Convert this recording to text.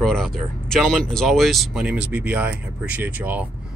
Throw it out there. Gentlemen, as always, my name is BBI. I appreciate you all.